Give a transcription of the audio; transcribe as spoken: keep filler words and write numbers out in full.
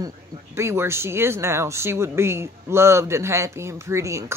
Be where she is now. She would be loved and happy and pretty and